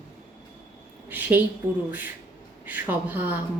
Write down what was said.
সেই পুরুষ সভা।